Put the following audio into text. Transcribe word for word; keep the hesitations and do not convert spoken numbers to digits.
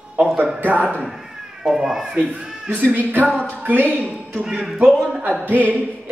Of the garden of our faith. You see, we cannot claim to be born again.